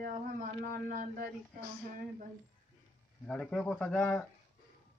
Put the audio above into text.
हमार नाना लड़का हैं भाई। लड़के को सजा।